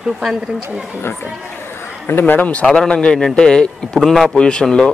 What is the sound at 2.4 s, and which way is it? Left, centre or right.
A man's voice, left.